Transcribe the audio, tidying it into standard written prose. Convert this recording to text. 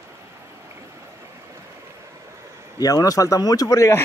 Y aún nos falta mucho por llegar.